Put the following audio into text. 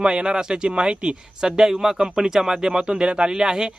येणार असल्याची माहिती सध्या विमा कंपनीच्या माध्यमातून देण्यात आलेली आहे.